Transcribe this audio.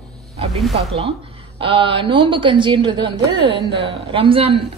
அப்படின்னு பார்க்கலாம். நோம்பு கஞ்சின்றது வந்து இந்த ரம்ஜான்.